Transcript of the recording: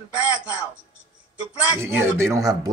Bathhouses. The blacks Yeah, they don't have.